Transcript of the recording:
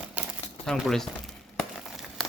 ทางบริษัท